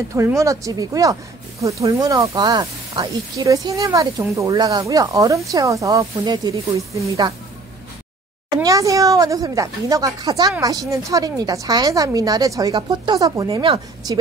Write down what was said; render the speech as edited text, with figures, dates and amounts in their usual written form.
돌문어집이고요. 그 돌문어가 2kg에 3, 4마리 정도 올라가고요. 얼음 채워서 보내드리고 있습니다. 안녕하세요, 원도소입니다. 민어가 가장 맛있는 철입니다. 자연산 민어를 저희가 포 떠서 보내면 집에